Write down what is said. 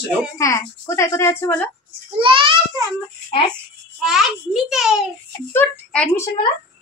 হ্যাঁ, কোথায় কোথায় যাচ্ছে বলো? অ্যাডমিশন বলো।